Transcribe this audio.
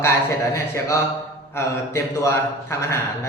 กายเสร็จแล้วเนี่ยเชียร์ก็เตรียมตัวทำอาหาร